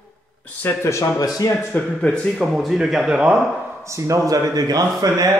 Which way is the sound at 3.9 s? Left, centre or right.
Right.